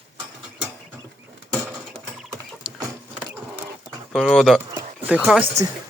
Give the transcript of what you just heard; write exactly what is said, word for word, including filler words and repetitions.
Порода техасці.